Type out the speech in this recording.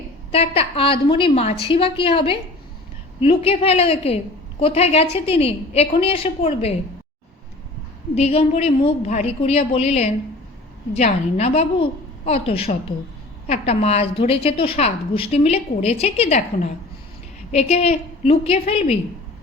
তা একটা আধমনি মাছি বা কি হবে? লুকিয়ে ফেলো একে, কোথায় গেছে তিনি, এখনই এসে পড়বে। দিগম্বরী মুখ ভারী করিয়া বলিলেন, জানি না বাবু, অত শত। একটা মাছ ধরেছে তো সাত গোষ্ঠী মিলে করেছে কি দেখো না, একে লুকিয়ে ফেলবি?